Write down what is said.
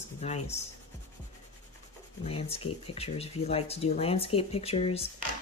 Nice landscape pictures. If you like to do landscape pictures,